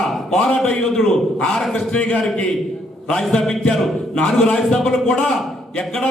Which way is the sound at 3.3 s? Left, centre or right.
Centre.